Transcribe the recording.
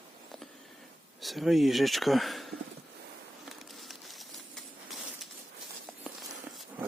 Сироїжечка.